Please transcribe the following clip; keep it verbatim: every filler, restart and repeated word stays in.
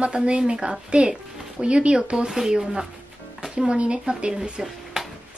また縫い目があって、こう指を通せるような紐に、ね、なってるんですよ。